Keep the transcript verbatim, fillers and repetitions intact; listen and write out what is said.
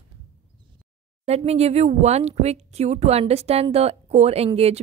Let me give you one quick cue to understand the core engagement.